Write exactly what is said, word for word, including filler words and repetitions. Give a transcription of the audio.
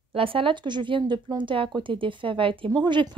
La salade que je viens de planter à côté des fèves a été mangée.